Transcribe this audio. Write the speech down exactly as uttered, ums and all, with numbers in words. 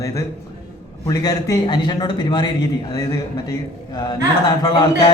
അതായത് പുള്ളിക്കാരത്തി അനീഷേട്ടനോട് പെരുമാറിയ രീതി, അതായത് മറ്റേ ആ, നിങ്ങളുടെ നാട്ടിലുള്ള ആൾക്കാർ.